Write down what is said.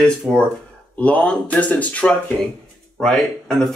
Is for long distance trucking, right? And the